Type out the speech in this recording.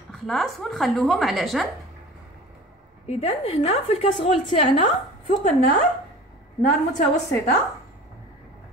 خلاص، ونخلوهم على جنب. إذا هنا في الكاسغول تاعنا فوق النار، نار متوسطه.